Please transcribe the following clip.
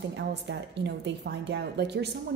Else that, you know, they find out. Like, you're someone